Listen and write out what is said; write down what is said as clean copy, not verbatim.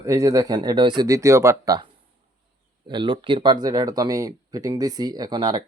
এই যে দেখেন, এটা হচ্ছে দ্বিতীয় পার্টটা, লটকির পার্ট যেটা, এটা তো আমি ফিটিং দিছি। এখন আরেক।